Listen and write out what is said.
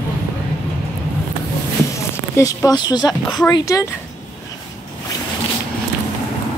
This bus was at Croydon.